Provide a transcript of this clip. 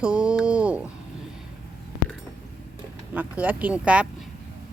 ทู มะเขือกินกับ